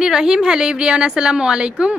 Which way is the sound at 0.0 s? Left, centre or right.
Centre.